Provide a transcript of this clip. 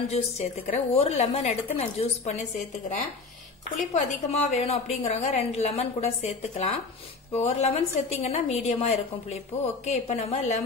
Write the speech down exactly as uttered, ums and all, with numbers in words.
Juice சேர்த்துக்கிறேன். ஒரு lemon எடுத்து நான் ஜூஸ் பண்ணி சேர்த்துக்கிறேன். புளிப்பு அதிகமாக வேணும் அப்படிங்கிறவங்க ரெண்டு லெமன் கூட சேர்த்துக்கலாம். இப்போ ஒரு லெமன் சேர்த்திங்கன்னா மீடியமாக இருக்கும் புளிப்பு. ஓகே, இப்போ நம்ம லெமன்.